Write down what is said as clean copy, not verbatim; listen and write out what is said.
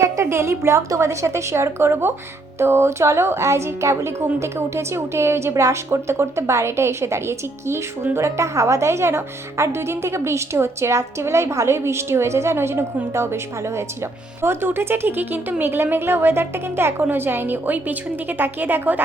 একটা daily blog তোমাদের সাথে শেয়ার করব। তো চলো, আজ কেবলই ঘুম থেকে উঠেছি, উঠে ওই যে ব্রাশ করতে করতে বাইরেটা এসে দাঁড়িয়েছি। কি সুন্দর একটা হাওয়া দেয় যেন। আর দুই দিন থেকে বৃষ্টি হচ্ছে, রাত্রিবেলায় ভালোই বৃষ্টি হয়েছে জানো, ওই জন্য ঘুমটাও বেশ ভালো হয়েছিল। রোদ উঠেছে ঠিকই, কিন্তু মেঘলা মেঘলা ওয়েদারটা কিন্তু এখনও যায়নি। ওই পিছন দিকে তাকিয়ে দেখো।